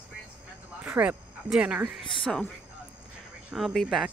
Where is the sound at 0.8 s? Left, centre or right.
Centre.